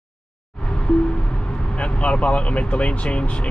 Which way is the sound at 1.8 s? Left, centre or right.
Left.